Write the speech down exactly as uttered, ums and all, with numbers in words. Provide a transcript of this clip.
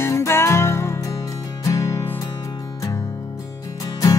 Bounds.